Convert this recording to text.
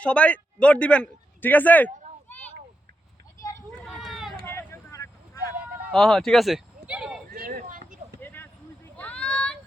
সবাই দৌড় দিবেন, ঠিক আছে? হ্যাঁ হ্যাঁ ঠিক আছে।